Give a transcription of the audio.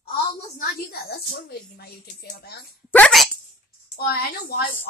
Oh, let's not do that. That's one way to get my YouTube channel banned. Perfect! Well, I know why.